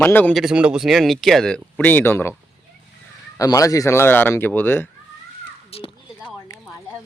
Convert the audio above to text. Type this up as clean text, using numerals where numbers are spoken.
மண்ணை குமிச்சிட்டு சிமெண்ட்டை பூசினீங்கன்னா நிற்காது, பிடிங்கிட்டு வந்துடும். அது மழை சீசன்லாம் வேறு ஆரம்பிக்க போகுது. வெயில் தான் உடனே மழை.